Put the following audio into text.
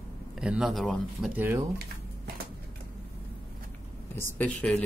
Another one material, especially.